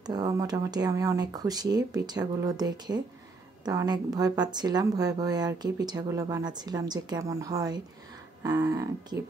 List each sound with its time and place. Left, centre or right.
0.0 s speech: centre